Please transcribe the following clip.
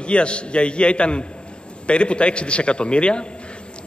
Για υγεία ήταν περίπου τα 6 δισεκατομμύρια.